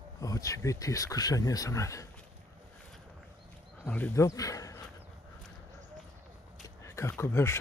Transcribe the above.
Ovo će biti iskušenje za mene. Ali dobro. Kako beše?